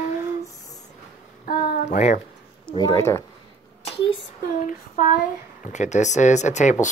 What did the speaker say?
Right here. Read right there. Teaspoon 5. Okay, this is a tablespoon.